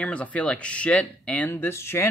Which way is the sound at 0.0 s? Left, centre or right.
Left.